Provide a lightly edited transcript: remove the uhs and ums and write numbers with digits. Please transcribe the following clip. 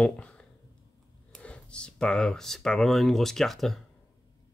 Bon. C'est pas vraiment une grosse carte.